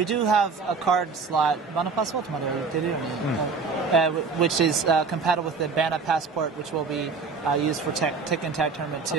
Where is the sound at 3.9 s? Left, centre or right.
Right.